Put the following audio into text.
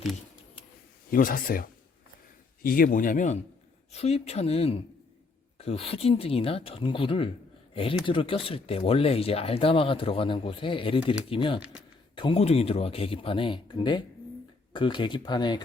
이걸 샀어요. 이게 뭐냐면 수입차는 그 후진등이나 전구를 LED로 꼈을 때 원래 이제 알다마가 들어가는 곳에 LED를 끼면 경고등이 들어와, 계기판에. 근데 그 계기판에